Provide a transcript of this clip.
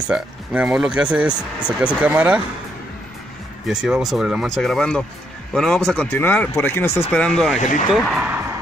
Está. Mi amor lo que hace es sacar su cámara y así vamos sobre la marcha grabando. Bueno, vamos a continuar. Por aquí nos está esperando Angelito.